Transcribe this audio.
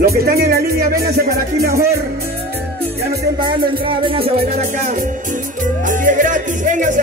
Los que están en la línea, vénganse para aquí mejor. Ya no estén pagando entrada, vénganse a bailar acá. Aquí es gratis, vénganse.